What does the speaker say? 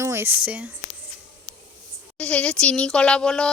এসছে। সেই যে চিনি কলা বলো।